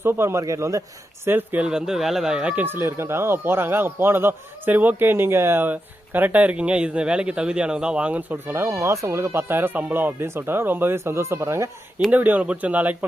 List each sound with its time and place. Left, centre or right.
0.0 s a man's voice: right
1.2 s speech: right
1.6 s speech: centre
2.6 s speech: right
8.5 s speech: right
12.1 s speech: right